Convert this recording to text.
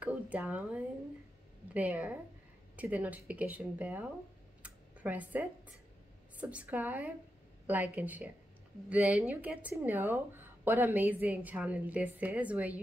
Go down there to the notification bell, press it, subscribe, like and share. Then you get to know what amazing channel this is, where you